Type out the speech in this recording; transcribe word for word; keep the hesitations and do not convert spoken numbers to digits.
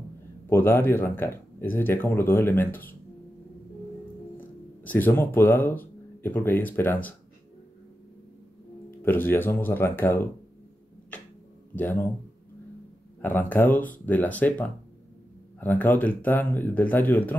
Podar y arrancar. Ese sería como los dos elementos. Si somos podados es porque hay esperanza. Pero si ya somos arrancados, ya no. Arrancados de la cepa, arrancados del, tan, del tallo del tronco.